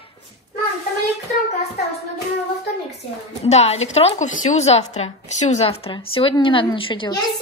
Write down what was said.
Мам, там электронка осталась, но думаю, во вторник сделаем. Да, электронку всю завтра. Всю завтра. Сегодня не надо ничего делать.